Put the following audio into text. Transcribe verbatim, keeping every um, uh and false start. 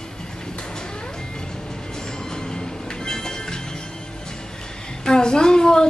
Az nem volt.